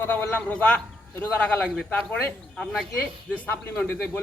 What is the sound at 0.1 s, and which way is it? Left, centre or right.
Speech, left.